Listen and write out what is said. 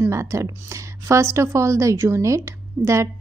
Method. First of all, the unit that